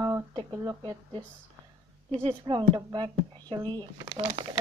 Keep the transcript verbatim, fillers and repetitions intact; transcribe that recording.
Now take a look at this. This is from the back actually, because